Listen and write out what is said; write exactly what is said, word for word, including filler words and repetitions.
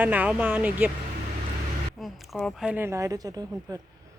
หนาวมาเนี่ยเก็บ อืมขออภัยหลายๆด้วยจ้ะด้วยเพื่อนๆ